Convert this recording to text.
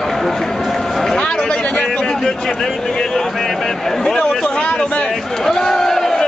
3-1-re nyert a Bubi. Videóton 3-1.